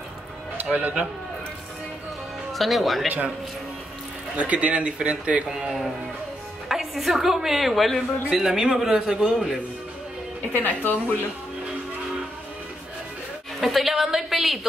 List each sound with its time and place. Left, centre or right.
0.6 s speech: right
2.5 s speech: centre
4.4 s speech: right
5.6 s a woman's voice: centre
8.3 s a man's voice: centre
10.5 s speech: left
13.6 s a woman's voice: centre